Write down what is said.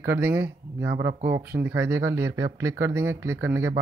कर देंगे। यहाँ पर आपको ऑप्शन दिखाई देगा, लेयर पे आप क्लिक कर देंगे। क्लिक करने के बाद।